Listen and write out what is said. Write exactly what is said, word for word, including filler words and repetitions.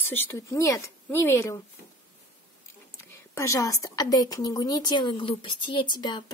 Существует. Нет, не верю. Пожалуйста, отдай книгу, не делай глупости, я тебя.